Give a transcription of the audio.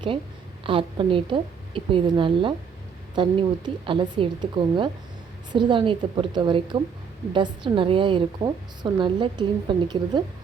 Add பண்ணிவிட்டு இப்போ இது நல்லா தண்ணி ஊற்றி அலசி எடுத்துக்கோங்க. சிறுதானியத்தை பொறுத்த வரைக்கும் டஸ்ட்டு நிறையா இருக்கும். ஸோ நல்லா க்ளீன் பண்ணிக்கிறது.